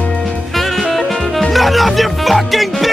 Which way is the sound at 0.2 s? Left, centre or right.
Centre.